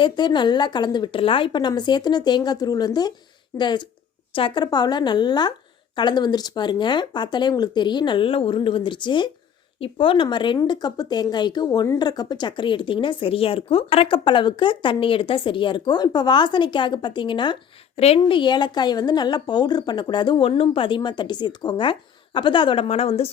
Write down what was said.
சேர்த்து நல்லா கலந்து விட்டுறலாம். இப்போ நம்ம சேர்த்துன தேங்காய் துருவல் வந்து இந்த சர்க்கரை பாவில் நல்லா கலந்து வந்துருச்சு பாருங்கள். பார்த்தாலே உங்களுக்கு தெரியும், நல்லா உருண்டு வந்துருச்சு. இப்போது நம்ம 2 கப்பு தேங்காய்க்கு 1.5 கப்பு சர்க்கரை எடுத்திங்கன்னா சரியாக இருக்கும். அரை கப் அளவுக்கு தண்ணி எடுத்தால் சரியாக இருக்கும். இப்போ வாசனைக்காக பார்த்தீங்கன்னா 2 ஏலக்காயை வந்து நல்லா பவுட்ரு பண்ணக்கூடாது, ஒன்றும் பதியமாக தட்டி சேர்த்துக்கோங்க. அப்போ தான் அதோட மனம் வந்து.